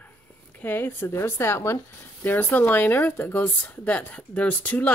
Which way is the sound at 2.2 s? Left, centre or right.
Left.